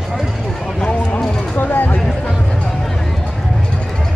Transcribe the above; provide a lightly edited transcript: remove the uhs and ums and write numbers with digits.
So then.